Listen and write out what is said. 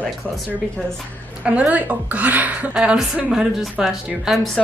Bit closer because I'm literally, oh god, I honestly might have just flashed you. I'm so